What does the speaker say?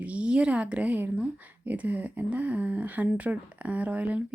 വലിയൊരാഗ്രഹമായിരുന്നു ഇത് എന്താ 100 റോയൽ.